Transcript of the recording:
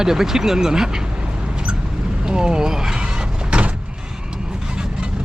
เดี๋ยวไปคิดเงินก่อนนะ โอ้